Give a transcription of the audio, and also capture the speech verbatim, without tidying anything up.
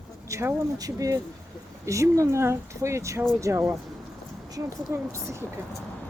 Ciało na ciebie, zimno na twoje ciało działa. Czy na twoją psychikę.